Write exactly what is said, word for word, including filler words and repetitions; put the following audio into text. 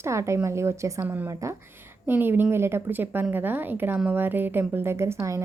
Start అయ్యి మళ్ళీ వచ్చేసామన్నమాట. నేను ఈవినింగ్ వెళ్ళేటప్పుడు చెప్పాను కదా, ఇక్కడ అమ్మవారి టెంపుల్ దగ్గర సాయినాథ్.